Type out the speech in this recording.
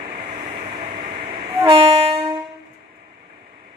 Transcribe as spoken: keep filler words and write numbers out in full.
(no speech)